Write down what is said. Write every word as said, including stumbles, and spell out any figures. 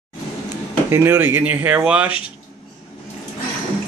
Hey, Nudie, getting your hair washed?